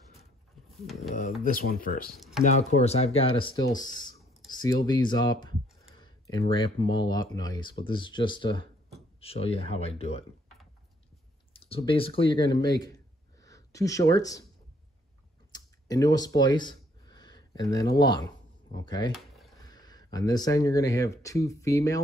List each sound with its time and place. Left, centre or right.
0.2 s pigeon: centre
1.4 s speech: left
2.4 s speech: left
4.4 s computer keyboard: centre
4.8 s speech: centre
11.5 s speech: left
15.5 s a sound: centre
19.1 s a sound: centre
19.6 s speech: centre